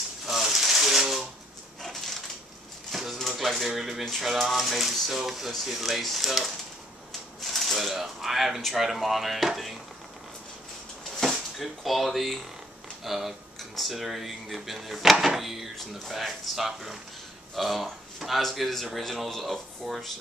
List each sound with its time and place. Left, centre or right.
0.3 s a sound: centre
4.0 s speech: centre
11.2 s speech: centre
15.7 s speech: centre
16.1 s speech: centre